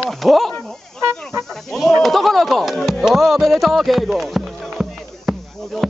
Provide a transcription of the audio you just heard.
お、男の子。おめでとう、敬語。